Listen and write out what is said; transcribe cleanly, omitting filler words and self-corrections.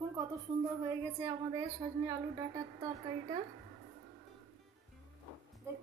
কত সুন্দর হয়ে গেছে আমাদের সজনে আলু ডাঁটার তরকারিটা।